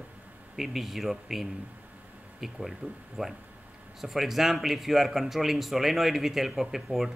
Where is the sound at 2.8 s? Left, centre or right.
Right.